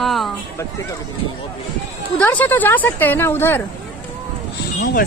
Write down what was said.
हाँ, बच्चे का भी बहुत दूर है। उधर से तो जा सकते हैं ना उधर। हाँ।